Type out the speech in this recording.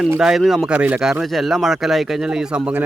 ഉണ്ടായെന്ന് നമുക്കറിയില്ല. കാരണം വെച്ചാൽ എല്ലാ മഴക്കാലമായി കഴിഞ്ഞാൽ ഈ സംഭവം ഇങ്ങനെ.